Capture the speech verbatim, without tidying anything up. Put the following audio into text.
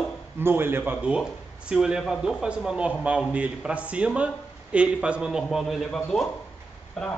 no elevador. Se o elevador faz uma normal nele para cima, ele faz uma normal no elevador para